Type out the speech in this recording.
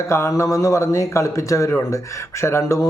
കാണണമെന്ന് പറഞ്ഞ് കളിപ്പിച്ചവരുമുണ്ട്. പക്ഷേ 2-3